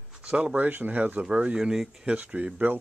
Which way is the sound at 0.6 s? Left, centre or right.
Right.